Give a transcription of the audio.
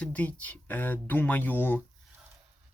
Сидить, думаю.